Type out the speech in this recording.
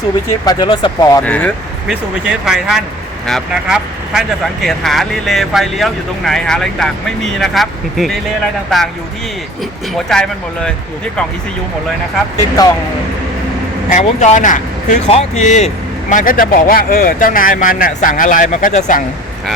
ซูบิชิปาเจโร่สปอร์ตหรือมิตซูบิชิไททัน ครับ นะครับท่านจะสังเกตหารีเลย์ไฟเลี้ยวอยู่ตรงไหนหาอะไรต่างๆไม่มีนะครับ รีเลย์อะไรต่างๆ อยู่ที่หัวใจมันหมดเลย อยู่ที่กล่อง ECU หมดเลยนะครับที่กล่อง แผงวงจรอ่ะ คือเคาะทีมันก็จะบอกว่าเออเจ้านายมันน่ะสั่งอะไรมันก็จะสั่ง